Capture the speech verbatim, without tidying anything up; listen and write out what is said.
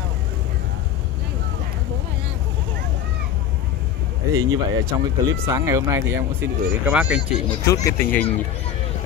Thế thì như vậy trong cái clip sáng ngày hôm nay thì em cũng xin gửi đến các bác anh chị một chút cái tình hình.